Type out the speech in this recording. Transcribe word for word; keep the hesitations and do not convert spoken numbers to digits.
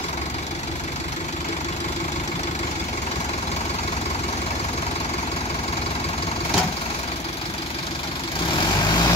(no speech)